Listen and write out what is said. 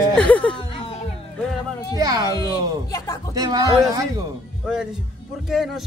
Diablo. Ya está acostumbrado. Te va a dar algo. Oye, dice, ¿por qué no?